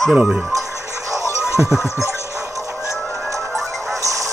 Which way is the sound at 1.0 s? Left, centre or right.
Right.